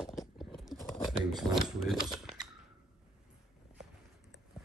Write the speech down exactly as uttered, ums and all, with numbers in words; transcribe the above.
Famous last words.